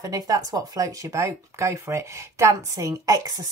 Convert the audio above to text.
And if that's what floats your boat, go for it. Dancing, exercise.